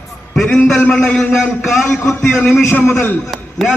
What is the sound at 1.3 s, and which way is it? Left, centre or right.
Speech, centre.